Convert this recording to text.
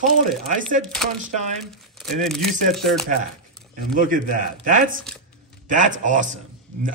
Called it. I said crunch time, and then you said third pack. And look at that. That's awesome.